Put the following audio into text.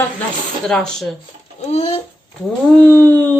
Tak nas straszy. Uuu.